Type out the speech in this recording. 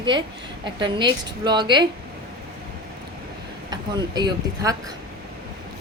একটা নেক্সট ব্লগে। এখন এই অবধি থাক।